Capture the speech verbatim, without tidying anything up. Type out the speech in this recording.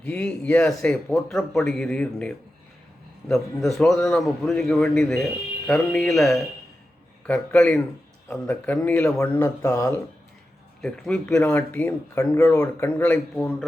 கீயசே போற்றப்படுகிறீர் நீர். இந்த இந்த ஸ்லோகத்தை நம்ம புரிஞ்சிக்க வேண்டியது, கர்நீல கற்களின் அந்த கர்நீல வண்ணத்தால் லக்ஷ்மி பிராட்டியின் கண்களோடு கண்களைப் போன்ற.